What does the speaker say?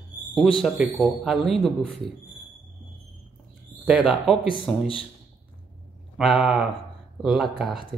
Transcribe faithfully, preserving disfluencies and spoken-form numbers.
O Chapecó, além do buffet, terá opções à la carte.